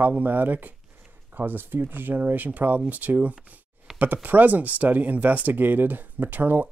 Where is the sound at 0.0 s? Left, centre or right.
Right.